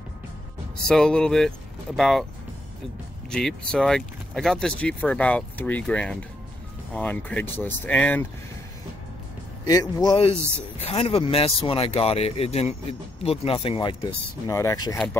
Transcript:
So a little bit about the Jeep. So I got this Jeep for about $3,000 on Craigslist, and it was kind of a mess when I got it. It looked nothing like this. You know, it actually had